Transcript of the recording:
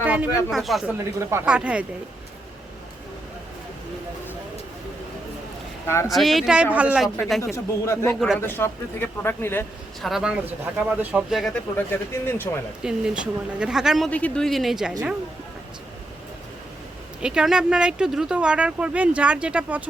নেবেন 500। Parcel ready করে পাঠায়। পাঠায় দেয়। আর যেটাই ভাল লাগবে দেখেন, বগুড়াতে। বগুড়াতে। আমাদের শপ থেকে প্রোডাক্ট নিলে সারা বাংলাদেশে, ঢাকা বাদে সব জায়গাতে প্রোডাক্ট যেতে 3 দিন সময় লাগে। 3 দিন সময় লাগে। ঢাকার মধ্যে কি 2 দিনেই যায় না? আচ্ছা। এই কারণে আপনারা একটু দ্রুত অর্ডার করবেন, যার যেটা পছন্দ।